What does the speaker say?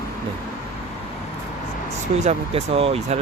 네. 소유자분께서 이사를